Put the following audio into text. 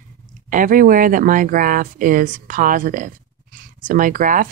Everywhere that my graph is positive. So my graph